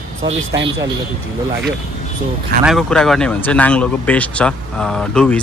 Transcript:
Service time चाहिँ अलिकति ढिलो लाग्यो। सो खानाको कुरा गर्ने भने चाहिँ नाङ्लोको बेस्ट छ। Do.